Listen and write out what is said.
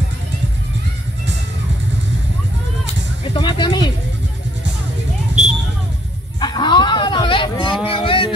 ¡Me tomaste a mí! ¡Ah, la bestia! ¡Qué bueno!